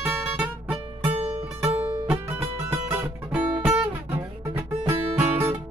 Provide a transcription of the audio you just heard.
(no speech)